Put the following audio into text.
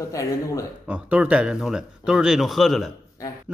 带人头的。啊，都是带人头的，都是这种盒子的。哎。